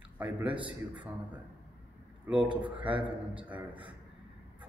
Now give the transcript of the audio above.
I bless you, Father, Lord of heaven and earth, for